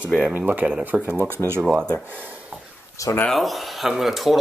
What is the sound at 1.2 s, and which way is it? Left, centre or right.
Speech, right.